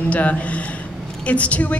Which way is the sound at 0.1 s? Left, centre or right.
Left.